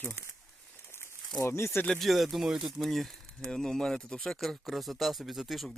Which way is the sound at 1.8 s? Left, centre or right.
Centre.